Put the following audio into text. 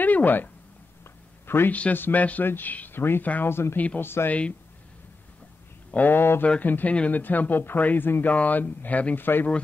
Anyway, preach this message, 3,000 people saved. Oh, they're continuing in the temple praising God, having favor with